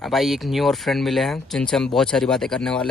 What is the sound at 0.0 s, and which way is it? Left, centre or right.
Speech, centre.